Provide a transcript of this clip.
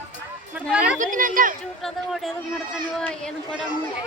ಚೂಟದು ಹೊಡೆಯೋದು ಮಾಡ್ತಾನವ, ಏನು ಕೊಡಮ್ಮ.